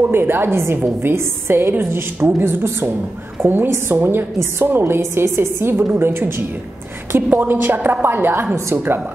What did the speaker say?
Poderá desenvolver sérios distúrbios do sono, como insônia e sonolência excessiva durante o dia, que podem te atrapalhar no seu trabalho.